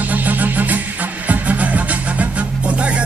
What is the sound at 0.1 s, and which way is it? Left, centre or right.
Music, right.